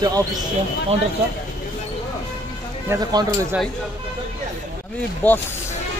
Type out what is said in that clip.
Office यहाँ counter छ, यहाँ चाहिँ काउन्टर रहेछ है। हामी बस।